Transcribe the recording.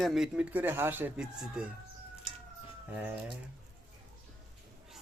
মিটমিট করে হাসে পিচ্চিতে। হ্যাঁ।